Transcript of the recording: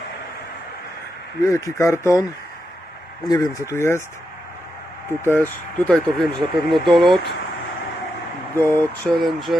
Wielki karton. Nie wiem, co tu jest. Tu też. Tutaj to wiem, że na pewno dolot do Challengera.